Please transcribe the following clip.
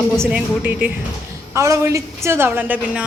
അപ്പൂസിനെയും കൂട്ടിയിട്ട് അവളെ വിളിച്ചത് അവളെന്റെ.